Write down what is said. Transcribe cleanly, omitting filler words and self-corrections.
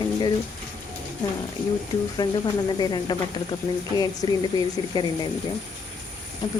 എന്റെ ഒരു YouTube front പറഞ്ഞ പേരാണ് കേട്ടോ ബട്ടർ കപ്പ്. എനിക്ക് ആക്ച്വലി എന്റെ പേര് ശരിക്കും അറിയണ്ടായിരുന്നില്ല. അപ്പോൾ.